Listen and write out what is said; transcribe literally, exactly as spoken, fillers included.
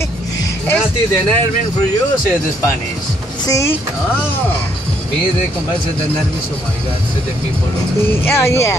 Nothing the nervous for you, said the Spanish. Sí. Oh, me the converse the nervous, oh my God, see the people. Sí, oh, yeah.